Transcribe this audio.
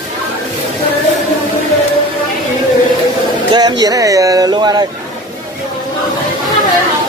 Cho em gì thế này luôn anh ơi.